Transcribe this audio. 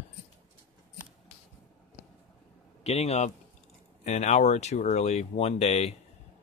Getting up an hour or two early one day.